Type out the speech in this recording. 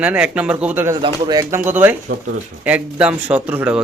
নেন, এক নম্বর কবুতর কাছে দাম পড়বে একদম কত ভাই? 1700। একদম 1700 টাকা।